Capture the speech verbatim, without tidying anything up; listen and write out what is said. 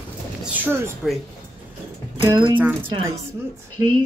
It's Shrewsbury. Going Go down to down. basement. Please.